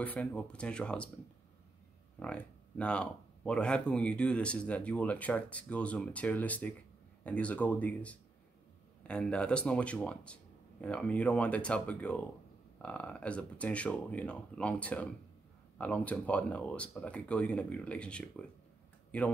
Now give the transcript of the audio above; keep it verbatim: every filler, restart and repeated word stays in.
Boyfriend or potential husband. Right now, what will happen when you do this is that you will attract girls who are materialistic, and these are gold diggers, and uh, that's not what you want. You know, I mean, you don't want that type of girl uh, as a potential, you know, long-term, a long-term partner, or, or like a girl you're gonna be in a relationship with. You don't.